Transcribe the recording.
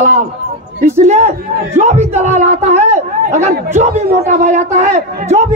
इसलिए जो भी दलाल आता है, अगर जो भी मोटा भाई आता है, जो भी।